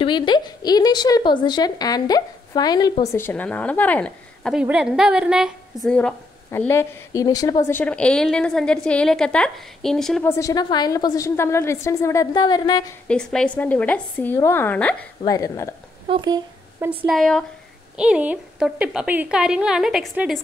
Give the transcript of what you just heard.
Between the initial position and final position എന്നാണ് പറയുന്നത്. അപ്പോൾ ഇവിടെ എന്താ വരുന്നത്? സീറോ അല്ലേ? ഇനിഷ്യൽ പൊസിഷനും എയിൽ നിന്ന് സഞ്ചരിച്ച് എയിലേക്ക് എത്താൻ ഇനിഷ്യൽ പൊസിഷനും ഫൈനൽ പൊസിഷനും തമ്മിലുള്ള ഡിസ്റ്റൻസ് ഇവിടെ എന്താ വരുന്നത്? ഡിസ്പ്ലേസ്മെൻറ്റ് ഇവിടെ സീറോ ആണ് വരുന്നത്. ഓക്കെ, മനസ്സിലായോ? ഇനി തൊട്ടിപ്പ് അപ്പോൾ ഈ കാര്യങ്ങളാണ് ടെക്സ്റ്റിൽ.